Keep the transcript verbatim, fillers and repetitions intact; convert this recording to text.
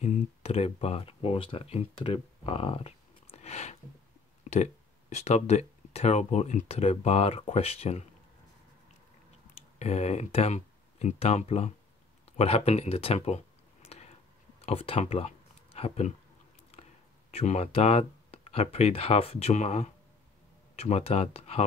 Intrebar. What was that? Intrebar. The stop the terrible Intrebar question. Uh, in, Tem- in Tampla, what happened in the temple of Tampla happened. Jumatad, I prayed half Jum'ah. Jumatad, half.